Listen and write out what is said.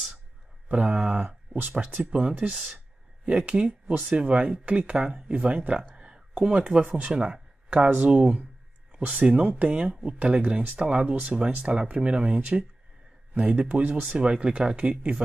Para os participantes. E aqui você vai clicar e vai entrar. Como é que vai funcionar? Caso você não tenha o Telegram instalado, você vai instalar primeiramente, né? E depois você vai clicar aqui e vai